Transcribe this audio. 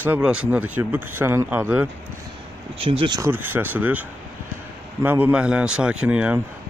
Məsələ burasındadır ki, bu küçənin adı İkinci Çuxur küçəsidir. Mən bu məhəllənin sakiniyəm.